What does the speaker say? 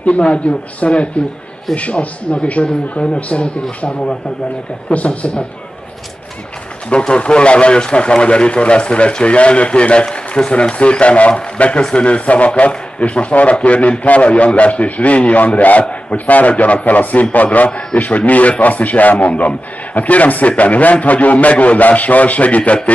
Imádjuk, szeretjük, és aznak is örülünk, ha önök szeretik és támogatnak bennünket. Köszönöm szépen! Dr. Kollár Lajosnak, a Magyar Vitorlás Szövetség elnökének köszönöm szépen a beköszönő szavakat, és most arra kérném Kállai Andrást és Rényi Andreát, hogy fáradjanak fel a színpadra, és hogy miért, azt is elmondom. Hát kérem szépen, rendhagyó megoldással segítették.